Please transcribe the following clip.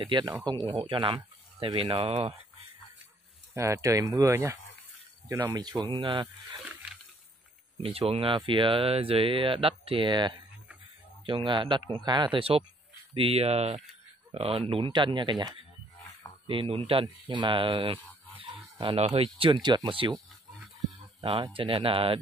Thời tiết nó không ủng hộ cho lắm, tại vì nó trời mưa nhá. Cho nên mình xuống phía dưới đất thì trong đất cũng khá là tơi xốp, đi nún chân nha cả nhà, đi nún chân nhưng mà nó hơi trơn trượt một xíu đó, cho nên là.